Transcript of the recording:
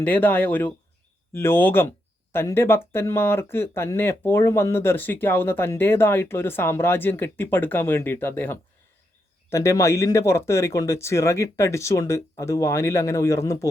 തന്റേതായ ഒരു ലോകം, തന്റെ ഭക്തന്മാർക്ക് തന്നെ എപ്പോഴും വന്ന് ദർശിക്കാവുന്ന തന്റേതായിട്ടുള്ളൊരു സാമ്രാജ്യം കെട്ടിപ്പടുക്കാൻ വേണ്ടിയിട്ട് അദ്ദേഹം തന്റെ മയിലിന്റെ പുറത്ത് കയറിക്കൊണ്ട് ചിറകിട്ടടിച്ചുകൊണ്ട് അത് വാനിൽ അങ്ങനെ ഉയർന്നു.